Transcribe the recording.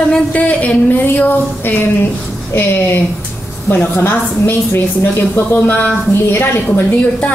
En medios, bueno, jamás mainstream, sino que un poco más liberales, como el New York.